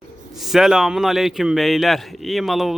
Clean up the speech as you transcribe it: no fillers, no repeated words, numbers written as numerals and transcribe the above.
Selamun aleyküm beyler. İyi malı.